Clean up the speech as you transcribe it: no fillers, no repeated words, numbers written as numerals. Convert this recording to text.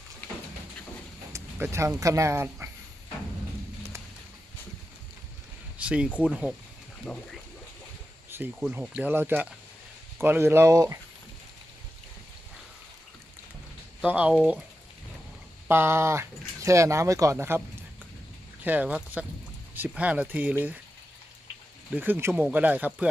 กระชังขนาด4คูณ6เนาะ4คูณ6เดี๋ยวเราจะ ก่อนอื่นเรา ต้องเอา ปลาแช่น้ำไว้ก่อนนะครับ แช่พักสัก 15 นาทีหรือครึ่งชั่วโมงก็ได้ครับเพื่อ